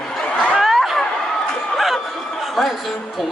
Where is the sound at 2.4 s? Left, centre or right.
Centre.